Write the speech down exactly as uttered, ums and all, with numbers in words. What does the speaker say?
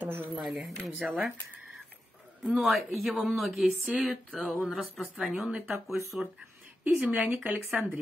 Журнале не взяла. Но его многие сеют, он распространенный такой сорт. И земляника Александрия.